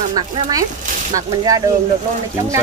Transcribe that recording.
Mặc nó mát, mặc mình ra đường được luôn để chống nắng.